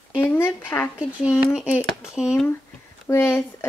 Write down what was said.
In the packaging, it came with a